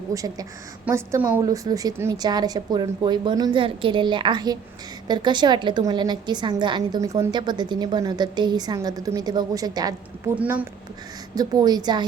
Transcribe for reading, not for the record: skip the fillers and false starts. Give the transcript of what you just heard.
बघू शकता, मस्त मऊ लुसलुशीत मी 4 अशा पुरणपोळी बनवून केलेल्या आहे. तर कसे वाटले तुम्हाला नक्की सांगा आणि तुम्ही कोणत्या पद्धतीने बनवतात तेही सांगा. तर तुम्ही ते बघू शकता, पूर्ण जो पोळीचा आहे.